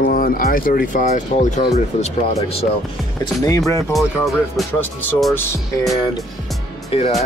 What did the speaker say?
I-35 polycarbonate for this product. So it's a name brand polycarbonate from a trusted source, and it